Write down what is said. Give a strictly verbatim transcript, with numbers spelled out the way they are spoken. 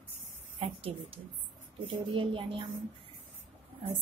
activities. Tutorial यानी हम।